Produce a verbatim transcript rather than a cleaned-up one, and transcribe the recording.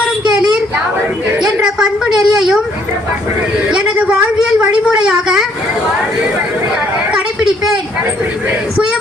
கேளீர் என்ற பண்பு நெறியையும் எனது வாழ்வியல் வழிமுறையாக கடைபிடிப்பேன். சுய.